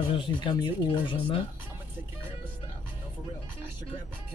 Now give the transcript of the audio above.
Krawężnikami ułożone.